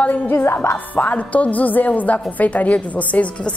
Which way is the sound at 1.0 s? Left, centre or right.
Left.